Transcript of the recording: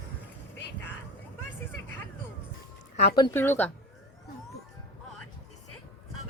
हा पण पिळू का?